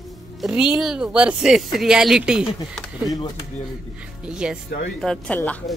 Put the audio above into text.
Reel versus reality. Reel versus reality. Yes, तर चला.